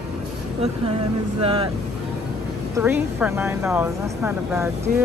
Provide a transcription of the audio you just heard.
What kind is that? 3 for $9. That's not a bad deal.